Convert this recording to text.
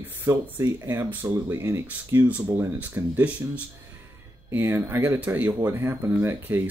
Filthy, absolutely inexcusable in its conditions. And I got to tell you what happened in that case.